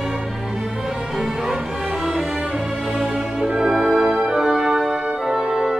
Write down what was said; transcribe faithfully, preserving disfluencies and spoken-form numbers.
(no speech)